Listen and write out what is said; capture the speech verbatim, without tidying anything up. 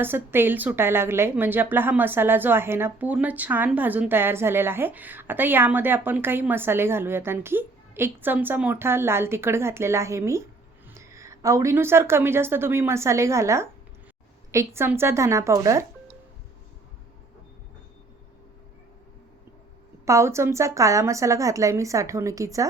असं तेल सुटायला लागलंय, म्हणजे आपला हा मसाला जो आहे ना पूर्ण छान भाजून तयार झालेला आहे. आता यामध्ये आपण काही मसाले घालूयात. आणखी एक चमचा मोठा लाल तिखट घातलेला आहे मी. आवडीनुसार कमी जास्त तुम्ही मसाले घाला. एक चमचा धना पावडर, पाव चमचा काळा मसाला घातलाय मी साठवणुकीचा.